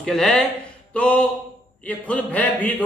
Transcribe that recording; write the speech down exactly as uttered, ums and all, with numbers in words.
मुश्किल है। तो ये खुद भयभीत।